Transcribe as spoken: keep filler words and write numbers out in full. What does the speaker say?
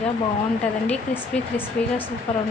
బాగుంటుందండి. క్రిస్పీ క్రిస్పీగా సూపర్.